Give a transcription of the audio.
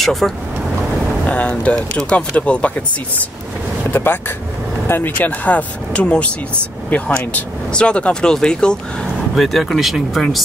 Chauffeur, and two comfortable bucket seats at the back, and we can have two more seats behind. It's a rather comfortable vehicle with air conditioning vents.